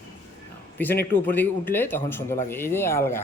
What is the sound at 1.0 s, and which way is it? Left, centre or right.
Speech, left.